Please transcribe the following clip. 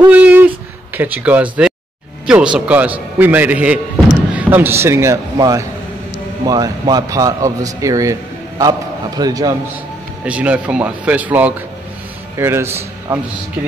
Boys, catch you guys there. Yo, what's up guys? We made it here. I'm just sitting at my part of this area up. I play the drums, as you know from my first vlog. Here it is. I'm just getting